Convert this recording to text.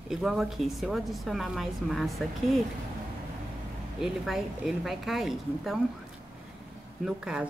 Igual aqui, se eu adicionar mais massa aqui, ele vai cair. Então, no caso,